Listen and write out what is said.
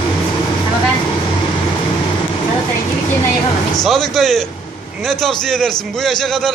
Ama ben Sadık dayı gibi yeniden yapamam. Sadık dayı, ne tavsiye edersin bu yaşa kadar?